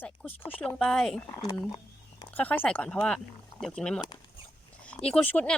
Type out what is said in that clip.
ใส่คุชคุชลงไป ค่อยๆใส่ก่อนเพราะว่าเดี๋ยวกินไม่หมด อีคุชคุชเนี่ย